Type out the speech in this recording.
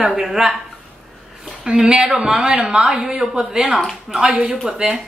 ဝရနမဲတော့မမဲမယိုယိုဖို့တဲ့နော်နော်ယိုယိုဖို့တဲ့။